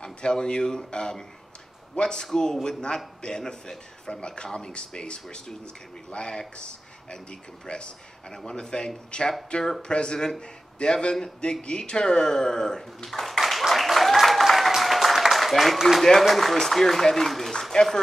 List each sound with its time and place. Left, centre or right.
0.0 s a man's voice: left
4.1 s a man's voice: left; by 12.8 s centre
13.0 s speech: centre
13.4 s applause: centre
16.0 s speech: centre
17.5 s a sound: centre